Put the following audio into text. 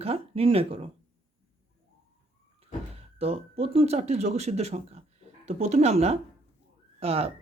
নির্ণয় করো। তো প্রথম চারটি যোগসিদ্ধ সংখ্যা। তো প্রথমে আমরা